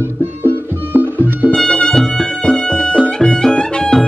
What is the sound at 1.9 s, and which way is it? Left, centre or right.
Music, centre.